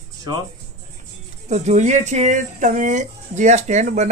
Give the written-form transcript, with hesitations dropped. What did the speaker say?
Sure. તો જોઈએ છીએ તમે જે આ સ્ટેન્ડ.